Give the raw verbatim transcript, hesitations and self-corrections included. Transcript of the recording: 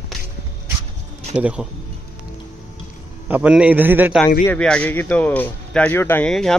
ये देखो अपन ने इधर इधर टांग दी, अभी आगे की तो पिताजी और टांगेंगे। यहाँ।